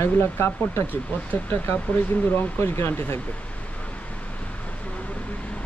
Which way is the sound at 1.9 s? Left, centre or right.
Left.